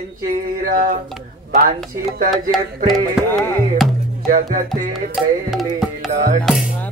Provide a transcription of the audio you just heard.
চির বাঞ্ছিত যে প্রেম জগতে ফেলিল।